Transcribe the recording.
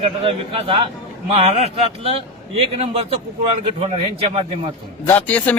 गटाचा विकास हा महाराष्ट्रातलं एक नंबरचं कुकुडवाड गट होणार यांच्या माध्यमातून. जातीय.